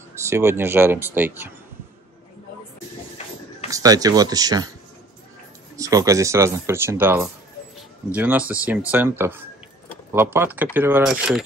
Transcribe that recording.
Сегодня жарим стейки. Кстати, вот еще сколько здесь разных причиндалов. 97 центов. Лопатка переворачивать.